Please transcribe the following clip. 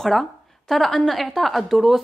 أخرى ترى أن إعطاء الدروس.